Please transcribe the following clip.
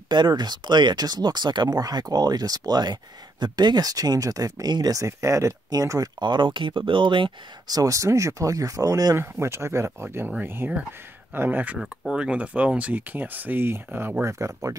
Better display. It just looks like a more high quality display. The biggest change that they've made is they've added Android Auto capability. So as soon as you plug your phone in, which I've got it plugged in right here, I'm actually recording with the phone so you can't see where I've got it plugged.